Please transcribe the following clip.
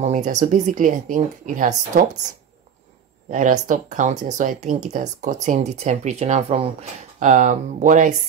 So basically, I think it has stopped. It has stopped counting. So I think it has gotten the temperature. Now from what I